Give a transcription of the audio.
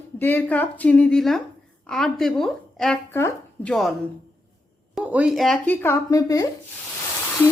1.5 cup চিনি দিলাম, আর দেব 1 cup জল। ওই একই কাপ মেপে।